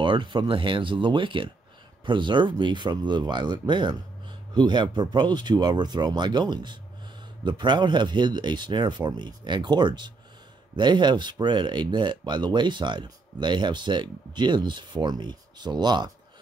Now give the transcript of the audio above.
Lord, from the hands of the wicked. Preserve me from the violent man, who have proposed to overthrow my goings. The proud have hid a snare for me, and cords. They have spread a net by the wayside. They have set gins for me. Selah.